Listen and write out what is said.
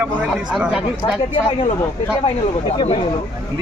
কেতিয়া ফাইনেল হ'ব? কেতিয়া ফাইনেল হ'ব?